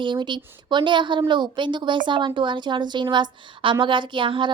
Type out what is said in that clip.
ఏమిటి? వండే ఆహారంలో ఉప్పు ఎందుకు వేశావంటూ అరిచాడు శ్రీనివాస్. అమ్మగారికి ఆహారం.